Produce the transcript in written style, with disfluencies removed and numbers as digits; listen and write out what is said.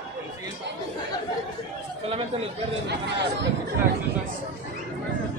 Solamente los verdes les van a permitir acceso.